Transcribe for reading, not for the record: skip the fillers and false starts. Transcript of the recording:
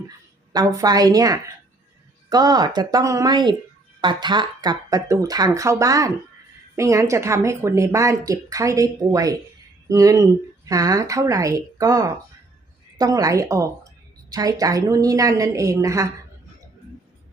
เตาไฟเนี่ย ก็จะต้องไม่ปะทะกับประตูทางเข้าบ้าน ไม่งั้นจะทำให้คนในบ้านเจ็บไข้ได้ป่วย เงินหาเท่าไหร่ก็ ต้องไหลออกใช้จ่ายนู่นนี่นั่นนั่นเองนะคะ